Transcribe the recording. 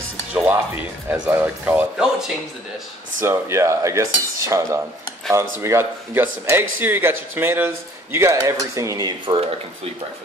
Jalopy, as I like to call it. Don't change the dish. So yeah, I guess it's Chandon. So you got some eggs here, you got your tomatoes, you got everything you need for a complete breakfast.